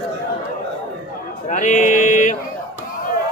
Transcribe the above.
Ferrari.